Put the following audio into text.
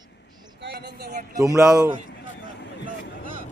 তোমরাও।